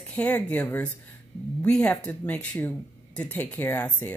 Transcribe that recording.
Caregivers, we have to make sure to take care of ourselves.